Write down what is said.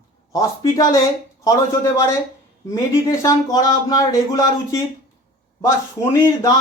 হসপিটালে খরচ হতে পারে। মেডিটেশন করা আপনার রেগুলার উচিত, বা শনির দান।